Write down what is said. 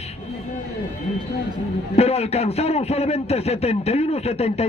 Pero alcanzaron solamente 71, 72.